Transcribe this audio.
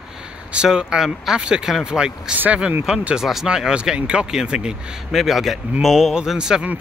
So after kind of like 7 punters last night, I was getting cocky and thinking maybe I'll get more than 7